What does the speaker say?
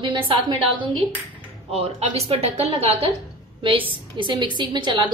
भी मैं साथ में डाल दूंगी। और अब इस पर ढक्कन लगाकर मैं इसे मिक्सी में चला दूंगी।